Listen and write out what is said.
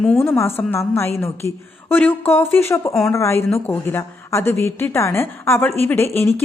3 മാസം നന്നായി നോക്കി. ഒരു കോഫി ഷോപ്പ് ഓണറായിരുന്നു കോകില. അത് വിട്ടിട്ടാണ് അവൾ ഇവിടെ എനിക്ക്